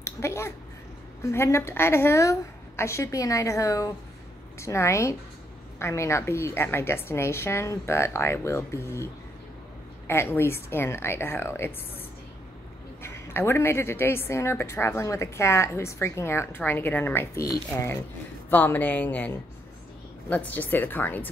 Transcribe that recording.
But yeah, I'm heading up to Idaho. I should be in Idaho tonight. I may not be at my destination, but I will be at least in Idaho. I would have made it a day sooner, but traveling with a cat who's freaking out and trying to get under my feet and vomiting, and let's just say the car needs